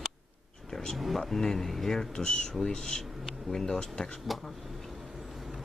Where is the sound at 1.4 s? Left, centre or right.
Centre.